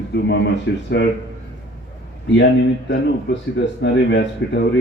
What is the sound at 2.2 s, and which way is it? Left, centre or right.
Speech, left.